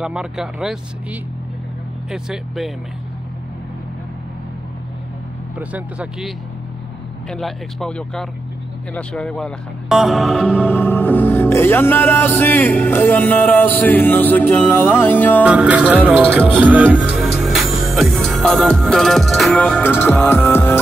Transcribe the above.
La marca Res y SBM. Presentes aquí en la Expo Audiocar en la ciudad de Guadalajara. Ella no era así, ella no era así, no sé quién la dañó, pero ¿A dónde le tengo que caer?